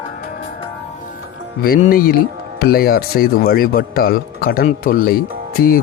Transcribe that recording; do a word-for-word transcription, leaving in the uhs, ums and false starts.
வெண்ணெயில் பிள்ளையார் செய்து வழிபட்டால் கடன் தொல்லை தீ.